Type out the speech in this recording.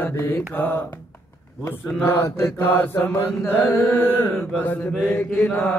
देखा, उस नात का समंदर बस बेकिनारा।